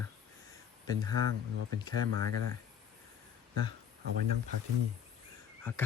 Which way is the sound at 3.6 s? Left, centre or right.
Right.